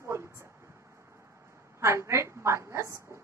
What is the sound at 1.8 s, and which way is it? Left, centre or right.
A woman's voice, right.